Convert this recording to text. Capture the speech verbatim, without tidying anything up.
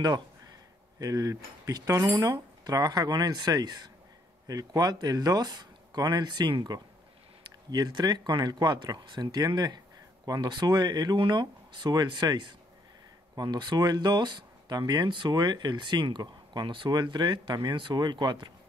dos. El pistón uno trabaja con el seis, el cuatro, el dos con el cinco y el tres con el cuatro, ¿se entiende? Cuando sube el uno, sube el seis. Cuando sube el dos, también sube el cinco. Cuando sube el tres, también sube el cuatro.